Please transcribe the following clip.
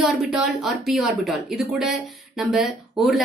Orbital or p orbital இது கூட நம்ம ஓவர்லாப்.